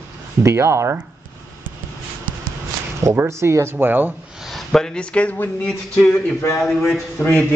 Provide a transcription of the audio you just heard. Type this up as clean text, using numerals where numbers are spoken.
dr over c as well. But in this case, we need to evaluate three